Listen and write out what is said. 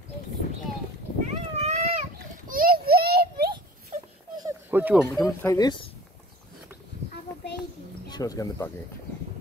What do you want? Do you want me to take this? I have a baby. She wants to go in the buggy.